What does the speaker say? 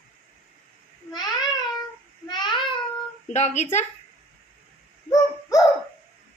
डॉगीचा.